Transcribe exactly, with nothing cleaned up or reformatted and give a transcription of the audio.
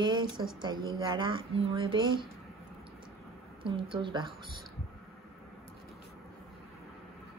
Hasta llegar a nueve puntos bajos.